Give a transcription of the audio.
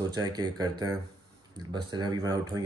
सोचा है कि करते हैं। बस चलें, अभी मैं उठाऊँ।